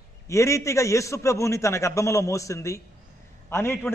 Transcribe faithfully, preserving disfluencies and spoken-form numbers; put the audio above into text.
ఏ రీతిగా యేసు ప్రభువుని తన గర్భములో మోసింది అనేటువంటి.